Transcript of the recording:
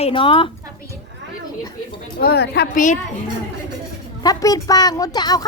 เนาะ เออ ถ้าปิดปากมันจะเอา